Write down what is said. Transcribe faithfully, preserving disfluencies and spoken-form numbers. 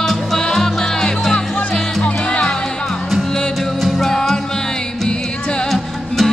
องฟ้าไม่เป็นเช่นเคย ฤดูร้อนไม่มีเธอ